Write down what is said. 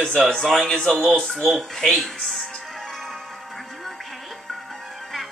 Sonic is a little slow paced. Are you okay? That